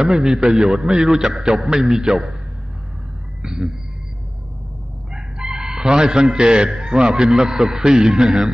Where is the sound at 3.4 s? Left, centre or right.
Centre.